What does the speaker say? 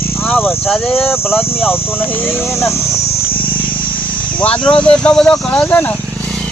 આ વરસાદે ભલાદમી આવતો નહીં ને, વાદળો તો એટલો બધો કરે છે ને.